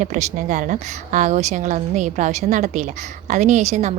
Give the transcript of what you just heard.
പ്രശ്നം കാരണം ആഘോഷങ്ങളൊന്നും ഈ പ്രാവശ്യം നടത്തിയില്ല. അതിനുശേഷം നമ്മൾ.